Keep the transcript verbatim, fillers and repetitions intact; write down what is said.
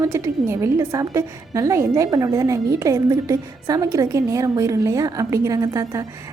சமைச்சிட்டு இருக்கீங்க? வெளியில் சாப்பிட்டு நல்லா என்ஜாய் பண்ண வேண்டியதானே, வீட்டில் இருந்துக்கிட்டு சமைக்கிறதுக்கே நேரம் போயிடும் இல்லையா அப்படிங்கிறாங்க தாத்தா.